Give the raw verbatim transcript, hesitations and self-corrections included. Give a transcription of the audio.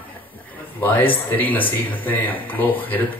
Wise तेरी नसीहतें अक्लो खिरद।